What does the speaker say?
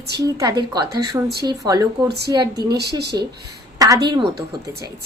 তাদের কথা শুনছি, ফলো করছি, আর দিনের শেষে তাদের মতো হতে চাইছি।